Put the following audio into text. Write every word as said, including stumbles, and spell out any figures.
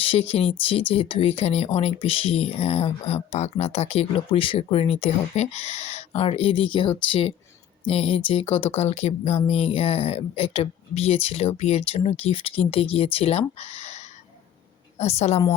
সেঁকে নিচ্ছি, যেহেতু এখানে অনেক বেশি পাকনা তাকে এগুলো পরিষ্কার করে নিতে হবে। আর এদিকে হচ্ছে এই যে গতকালকে আমি একটা বিয়ে ছিল, বিয়ের জন্য গিফট কিনতে গিয়েছিলাম। আসসালামু।